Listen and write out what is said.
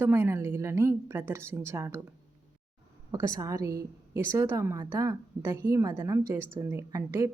అద్భుతమైన లీలని ప్రదర్శించాడు. ఒకసారి యశోదామాత దహీ మదనం చేస్తుంది. అంటే.